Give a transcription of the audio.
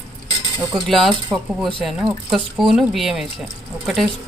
ఒక గ్లాస్ పప్పు పోసాను, ఒక్క స్పూను బియ్యం వేసాను, ఒకటే స్పూన్.